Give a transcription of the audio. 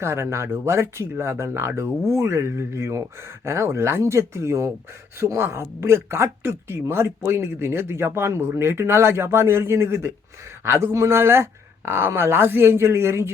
நாடு, வறட்சி இல்லாத நாடு, ஊழல்லையும் லஞ்சத்துலேயும் சும்மா அப்படியே காட்டுத்தீ மாதிரி போய் நிற்குது. நேற்று ஜப்பான் ஒரு 8 நாளாக ஜப்பான் எரிஞ்சு நிற்குது. அதுக்கு முன்னால் ஆமாம் லாஸ் ஏஞ்சல் எரிஞ்சு.